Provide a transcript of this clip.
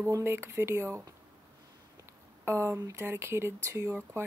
Will make a video dedicated to your questions.